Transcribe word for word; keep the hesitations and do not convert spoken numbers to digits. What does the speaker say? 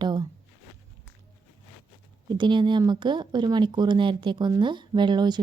കേട്ടോ. ഇതിനെ ഒന്ന് നമുക്ക് ഒരു മണിക്കൂർ നേരത്തേക്കൊന്ന് വെള്ളം ഒഴിച്ച്.